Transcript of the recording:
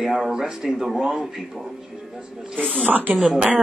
They are arresting the wrong people. Fucking America.